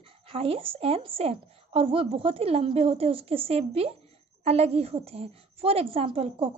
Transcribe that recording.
Highest and shape, और वो बहुत ही लंबे होते हैं, उसके शेप भी अलग ही होते हैं। For example.